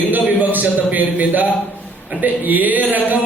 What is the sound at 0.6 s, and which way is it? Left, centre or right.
A man's voice, right.